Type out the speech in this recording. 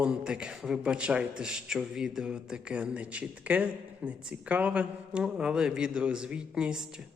Ремонтик. Вибачайте, що відео таке нечітке, нецікаве, ну, але відеозвітність.